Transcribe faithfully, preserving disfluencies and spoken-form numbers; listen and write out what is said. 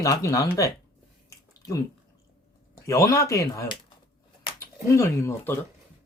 나긴 나는데 좀 연하게 나요. 콩절님은 어떠죠?